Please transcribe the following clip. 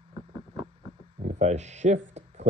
And if I shift click